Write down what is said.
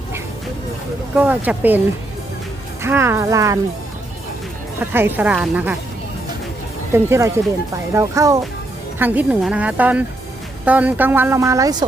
ก็จะเป็น ท่าลาน พระไทยสรานนะคะ ตรงที่เราจะเดินไป เราเข้าทางทิศเหนือนะคะ ตอนกลางวันเรามาไลฟ์สด